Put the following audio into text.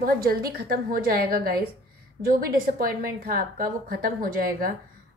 बहुत जल्दी ख़त्म हो जाएगा गाइस। जो भी डिसअपॉइंटमेंट था आपका वो ख़त्म हो जाएगा।